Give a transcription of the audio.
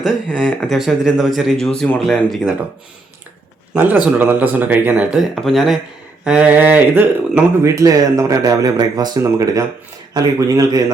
അത്യാവശ്യം ഇതിൽ എന്താ ചെറിയ ജ്യൂസി മോഡലാണ് ഇരിക്കുന്നത് കേട്ടോ. നല്ല രസമുണ്ട് കേട്ടോ, നല്ല രസമുണ്ട് കഴിക്കാനായിട്ട്. അപ്പോൾ ഞാൻ ഇത് നമുക്ക് വീട്ടിൽ എന്താ പറയുക, രാവിലെ ബ്രേക്ക്ഫാസ്റ്റിന് നമുക്ക് എടുക്കാം. അല്ലെങ്കിൽ കുഞ്ഞുങ്ങൾക്ക് എന്താ.